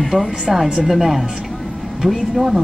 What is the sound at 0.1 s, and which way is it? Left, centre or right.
A woman's voice, centre.